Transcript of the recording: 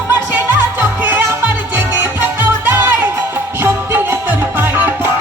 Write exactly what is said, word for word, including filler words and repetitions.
আসে না চোখে আমার, জেগে থাকাও দায়। সত্যি রে তোর পায়ে।